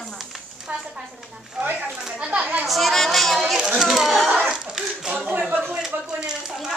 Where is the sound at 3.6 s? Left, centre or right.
Centre.